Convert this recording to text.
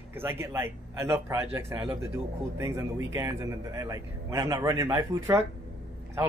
Because I get like, I love projects and I love to do cool things on the weekends, and then like when I'm not running my food truck, I